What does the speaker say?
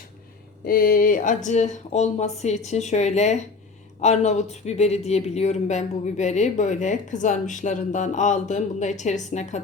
Acı olması için şöyle Arnavut biberi diye biliyorum ben bu biberi. Böyle kızarmışlarından aldım. Bunu da içerisine.